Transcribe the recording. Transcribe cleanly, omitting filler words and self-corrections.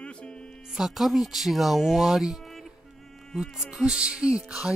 坂道が終わり、美しい。